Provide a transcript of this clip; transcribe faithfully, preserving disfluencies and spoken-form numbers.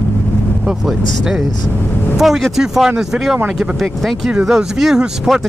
Hopefully it stays. Before we get too far in this video, I want to give a big thank you to those of you who support the